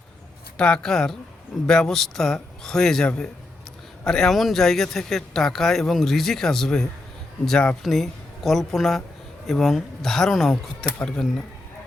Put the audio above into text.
টাকার ব্যবস্থা হয়ে যাবে। আর এমন জায়গা থেকে টাকা এবং রিজিক আসবে যা আপনি কল্পনা এবং ধারণাও করতে পারবেন না।